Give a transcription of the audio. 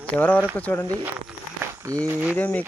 చివరి వరకు చూడండి. ఈ వీడియో మీకు.